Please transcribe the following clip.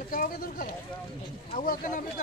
ᱜᱮ ᱫᱚᱨᱠᱟᱨ᱾ ᱟᱵᱚᱣᱟᱜ ᱠᱟᱱᱟ᱾